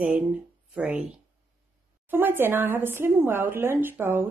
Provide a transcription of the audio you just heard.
Free. For my dinner, I have a Slimming World lunch bowl.